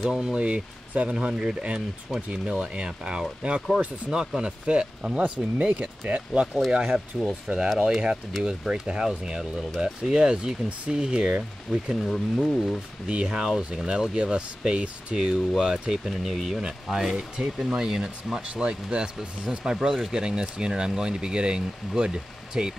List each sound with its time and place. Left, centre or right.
0.0 s speech: centre
6.7 s speech: centre
11.7 s speech: centre